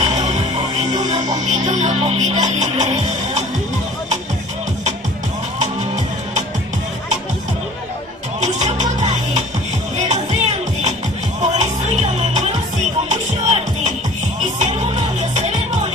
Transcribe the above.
Una poquita, una poquita, una poquita libertad. Mucho potaje de los de antes, por eso yo me muevo así con mucho arte. Y si algún novio se me pone.